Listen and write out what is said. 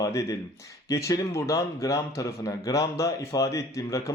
Edelim. Geçelim buradan gram tarafına. Gramda ifade ettiğim rakam.